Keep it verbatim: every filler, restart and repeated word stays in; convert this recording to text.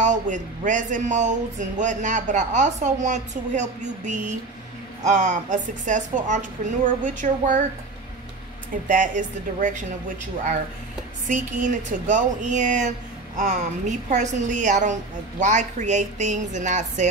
With resin molds and whatnot, but I also want to help you be um, a successful entrepreneur with your work, if that is the direction of which you are seeking to go in. Um, me personally, I don't, why create things and not sell?